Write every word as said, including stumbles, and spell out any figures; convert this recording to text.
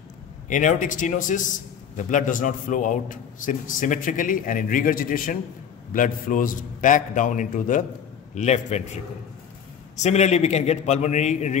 In aortic stenosis, the blood does not flow out sym- symmetrically, and in regurgitation, blood flows back down into the left ventricle. Similarly, we can get pulmonary